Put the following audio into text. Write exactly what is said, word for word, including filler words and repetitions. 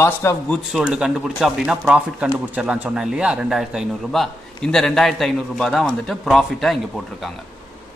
Cost of goods sold கண்டுபிடிச்சா அப்படின்னா profit கண்டுபிடிச்சிடலாம்னு சொன்னேன் இல்லையா, ரெண்டாயிரத்து ஐநூறுரூபா. இந்த ரெண்டாயிரத்து ஐநூறுரூபா தான் வந்துட்டு ப்ராஃபிட்டாக இங்கே போட்டிருக்காங்க.